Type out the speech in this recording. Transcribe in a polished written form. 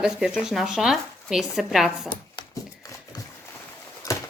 Zabezpieczyć nasze miejsce pracy.